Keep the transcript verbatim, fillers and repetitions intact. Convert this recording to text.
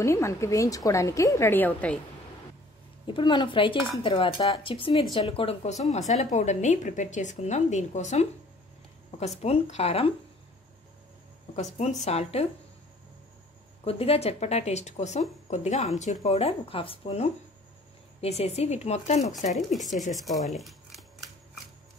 మనకి వేయించుకోవడానికి రెడీ అవుతాయి. ఇప్పుడు మనం ఫ్రై చేసిన తర్వాత చిప్స్ మీద చల్లుకోవడం కోసం మసాలా పౌడర్ని ప్రిపేర్ చేసుకుందాం. దీనికోసం ఒక స్పూన్ కారం, ఒక స్పూన్ సాల్ట్, కొద్దిగా చట్పటా టేస్ట్ కోసం కొద్దిగా ఆమ్చూర్ పౌడర్ ఒక హాఫ్ స్పూను వేసేసి వీటి మొత్తాన్ని ఒకసారి మిక్స్ చేసేసుకోవాలి.